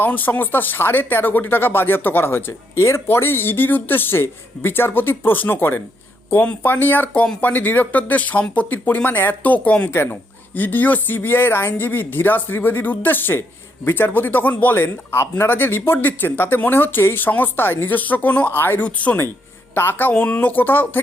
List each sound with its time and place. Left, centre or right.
0.0 s speech: left
9.9 s speech: left